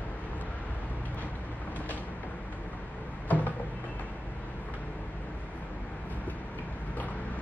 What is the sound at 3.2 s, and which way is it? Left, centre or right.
Cupboard open or close, left.